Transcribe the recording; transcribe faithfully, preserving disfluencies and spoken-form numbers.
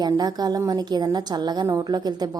ఎండాకాలం మనకి ఏదన్నా చల్లగా నోట్లోకి వెళ్తే.